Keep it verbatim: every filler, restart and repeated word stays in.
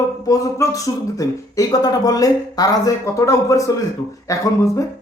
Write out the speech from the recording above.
প্রযোজককেও সুযোগ দিতে হবে। এই কথাটা বললে তারা যে কতটা উপরে চলে যেত এখন বুঝবে।